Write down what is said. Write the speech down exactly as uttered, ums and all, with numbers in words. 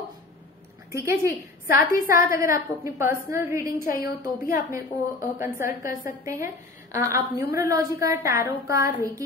ठीक है जी। साथ ही साथ अगर आपको अपनी पर्सनल रीडिंग चाहिए हो तो भी आप मेरे को कंसल्ट कर सकते हैं। आप न्यूमरोलॉजी का, टैरो का, रेकी।